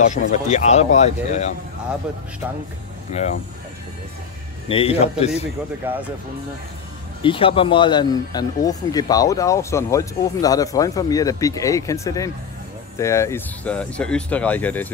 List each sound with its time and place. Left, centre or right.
0.1 s speech: left
2.4 s speech: centre
3.1 s speech: left
4.6 s speech: left
5.9 s speech: centre
7.2 s speech: left